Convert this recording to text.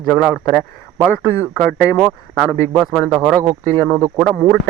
ಜಗಳ ಆಡ್ತಾರೆ. ಭಾಳಷ್ಟು ಟೈಮು ನಾನು ಬಿಗ್ ಬಾಸ್ ಮನೆಯಿಂದ ಹೊರಗೆ ಹೋಗ್ತೀನಿ ಅನ್ನೋದು ಕೂಡ 3.